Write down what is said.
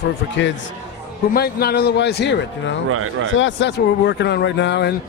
For kids who might not otherwise hear it, you know? Right. So that's what we're working on right now. And